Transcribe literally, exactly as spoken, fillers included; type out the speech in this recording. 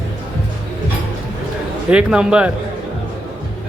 एक नंबर.